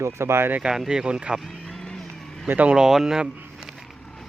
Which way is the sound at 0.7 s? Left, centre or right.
Centre.